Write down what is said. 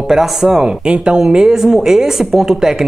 Operação. Então, mesmo esse ponto técnico